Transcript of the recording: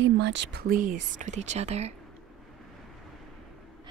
Much pleased with each other.